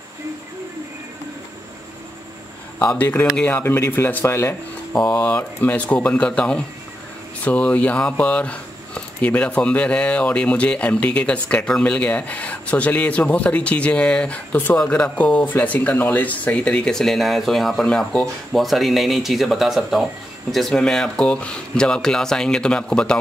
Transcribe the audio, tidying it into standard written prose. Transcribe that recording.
आप देख रहे होंगे यहाँ पे मेरी फ्लैश फाइल है और मैं इसको ओपन करता हूँ। सो यहाँ पर ये मेरा फर्मवेयर है और ये मुझे MTK का स्कैटर मिल गया है। सो चलिए, इसमें बहुत सारी चीज़ें हैं दोस्तों। अगर आपको फ्लैशिंग का नॉलेज सही तरीके से लेना है तो यहाँ पर मैं आपको बहुत सारी नई नई चीज़ें बता सकता हूँ, जिसमें मैं आपको जब आप क्लास आएंगे तो मैं आपको बताऊँ।